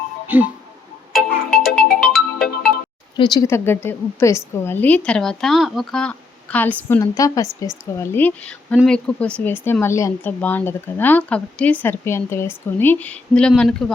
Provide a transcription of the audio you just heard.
రుచికి తగ్గట్టు ఉప్పు వేసుకోవాలి. తర్వాత ఒక కాలు స్పూన్ అంతా పసుపు వేసుకోవాలి. మనం ఎక్కువ పసుపు వేస్తే మళ్ళీ అంత బాగుండదు కదా, కాబట్టి సరిపోయేంత వేసుకొని ఇందులో మనకు.